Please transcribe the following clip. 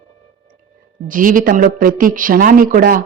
జీవితంలో ప్రతి క్షణాన్ని కూడా.